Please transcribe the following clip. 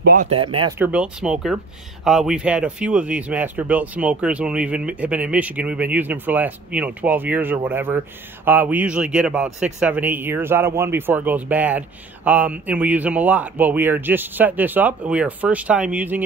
Bought that Masterbuilt smoker. We've had a few of these Masterbuilt smokers when we've been in Michigan. We've been using them for the last, 12 years or whatever. We usually get about 6, 7, 8 years out of one before it goes bad, and we use them a lot. Well, we are just set this up, and we are first time using